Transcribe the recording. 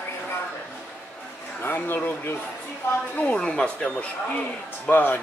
N-am noroc de... Nu numai astea, mă, și bani.